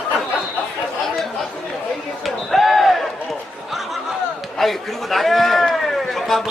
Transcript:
아니 그리고 나중에 저거 한번.